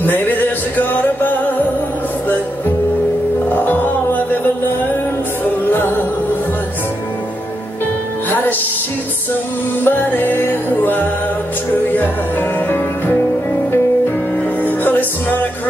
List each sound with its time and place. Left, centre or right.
0.0 s music: left
3.4 s music: left
5.7 s music: left
8.3 s music: left
9.8 s music: left
14.6 s music: left